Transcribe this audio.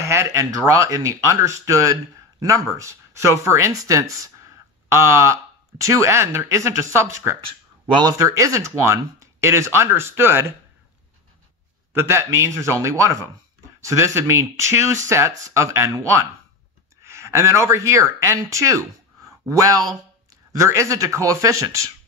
Ahead and draw in the understood numbers. So for instance, 2n, there isn't a subscript. Well, if there isn't one, it is understood that that means there's only one of them. So this would mean two sets of N1. And then over here, N2. Well, there isn't a coefficient.